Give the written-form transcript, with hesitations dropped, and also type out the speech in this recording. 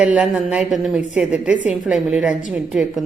എല്ലാം നന്നായിട്ടൊന്ന് മിക്സ് ചെയ്തിട്ട് സിം ഫ്ലെയിമിൽ ഒരു 5 മിനിറ്റ് വെക്കുന്നു.